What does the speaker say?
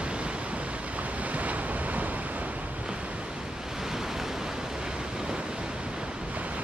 (no speech)